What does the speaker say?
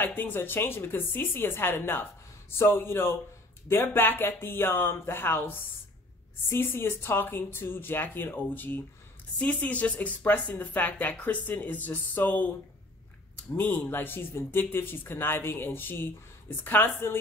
Like things are changing because Cece has had enough. So, you know, they're back at the house. Cece is talking to Jackie and Ogie. Cece is just expressing the fact that Kristen is just so mean. Like, she's vindictive, she's conniving, and she is constantly